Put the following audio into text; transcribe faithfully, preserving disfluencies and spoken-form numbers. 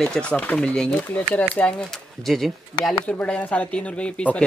क्लेचर्स आपको मिल जाएंगी। दो क्लेचर ऐसे आएंगे, जी जी। बयालीस रुपये डजन, साढ़े तीन रुपये की पीस। ओके।